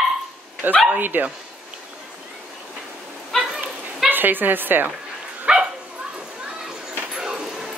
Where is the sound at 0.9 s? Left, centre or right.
Right.